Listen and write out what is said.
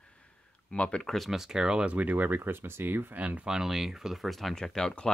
Muppet Christmas Carol, as we do every Christmas Eve, and finally, for the first time, checked out